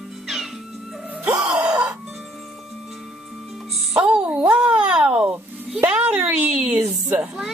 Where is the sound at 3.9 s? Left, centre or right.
Centre.